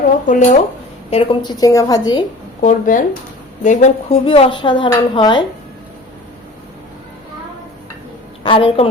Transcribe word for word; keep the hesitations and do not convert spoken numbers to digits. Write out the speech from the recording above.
হলেও এরকম চিচিঙ্গা ভাজি করবেন, দেখবেন খুবই অসাধারণ হয়। আর এরকম।